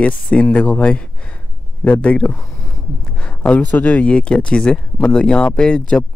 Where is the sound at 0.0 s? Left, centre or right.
Left.